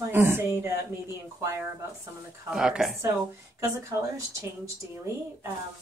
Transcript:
I say to maybe inquire about some of the colors. Okay. So, because the colors change daily.